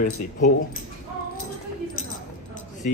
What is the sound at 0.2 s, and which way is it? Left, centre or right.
Speech, left.